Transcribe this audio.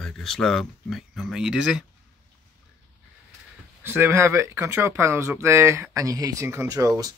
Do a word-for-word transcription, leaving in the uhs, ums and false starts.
I go slow, make, not make you dizzy. So there we have it, control panels up there and your heating controls.